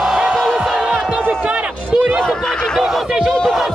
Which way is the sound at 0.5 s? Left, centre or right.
Centre.